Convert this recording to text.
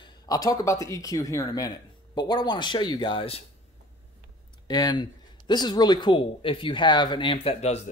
I'll talk about the EQ here in a minute, but what I want to show you guys, and this is really cool if you have an amp that does this.